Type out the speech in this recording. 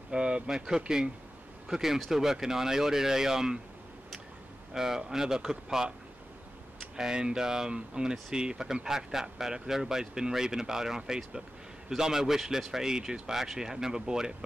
My cooking I'm still working on. I ordered a another Cookpot, and I'm gonna see if I can pack that better, because everybody's been raving about it on Facebook. It was on my wish list for ages, but I actually had never bought it.